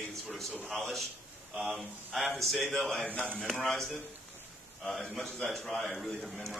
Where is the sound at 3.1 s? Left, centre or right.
Left.